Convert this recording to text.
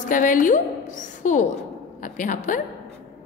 का वैल्यू 4 आप यहाँ पर।